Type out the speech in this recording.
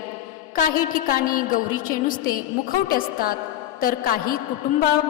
काही ठिकाणी गौरीचे नुसते मुखवटे असतात, तर काही कुटुंबा.